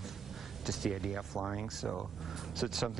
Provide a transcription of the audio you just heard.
Just the idea of flying. So it's something.